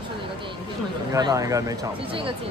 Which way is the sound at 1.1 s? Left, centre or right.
Centre.